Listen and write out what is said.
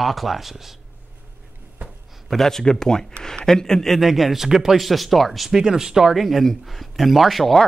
Classes. But that's a good point. And again, it's a good place to start. Speaking of starting and martial